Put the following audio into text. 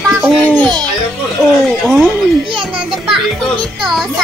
Oh. Yan, nadapa ako dito.